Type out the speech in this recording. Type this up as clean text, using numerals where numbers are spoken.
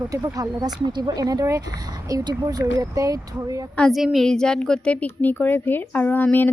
গোটেইবোৰ ভাল লগা স্মৃতিবোৰ এনেদৰে ইউটিউবৰ জৰিয়তে ধৰি। আজি মিৰ্জাত গোটেই পিকনিকৰে ভিৰ আৰু আমি।